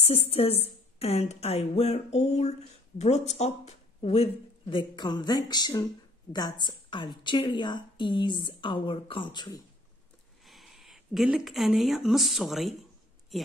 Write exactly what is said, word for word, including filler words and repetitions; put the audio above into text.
Sisters and I were all brought up with the conviction that Algeria is our country. قال لك انايا من صغري.